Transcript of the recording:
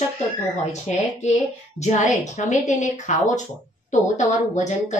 તત્વો હોય છે કે જ્યારે તમે તેને ખાઓ છો તો તમારું વજન.